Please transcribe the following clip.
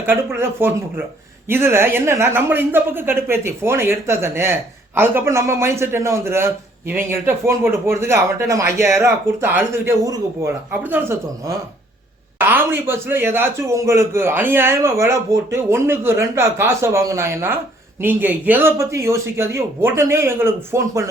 கடுப்பில் தான் ஃபோன் போடுறோம். இதில் என்னென்னா நம்மளை இந்த பக்கம் கடுப்பேற்றி ஃபோனை எடுத்தால் தானே அதுக்கப்புறம் நம்ம மைண்ட் செட் என்ன வந்துடும், இவங்கள்ட்ட ஃபோன் போட்டு போகிறதுக்கு அவன்கிட்ட நம்ம 5000 ரூபா கொடுத்து அழுதுகிட்டே ஊருக்கு போகலாம், அப்படி தானே சார் தோணும். ஆம்னி பஸ்ஸில் ஏதாச்சும் உங்களுக்கு அநியாயமாக விலை போட்டு 1க்கு 2 காசை வாங்கினாங்கன்னா நீங்கள் எதை பற்றி யோசிக்காதீங்க, உடனே எங்களுக்கு ஃபோன் பண்ணுங்க.